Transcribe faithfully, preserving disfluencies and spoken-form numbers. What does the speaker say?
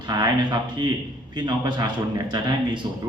ท้ายนะครับที่พี่น้องประชาชนเนี่ยจะได้มีส่วนร่วม